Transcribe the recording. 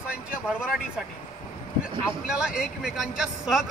भरभराटीसाठी आपल्याला एकमेकांच्या सहकार्य.